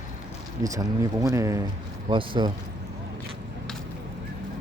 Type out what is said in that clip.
이 장미공원에 와서.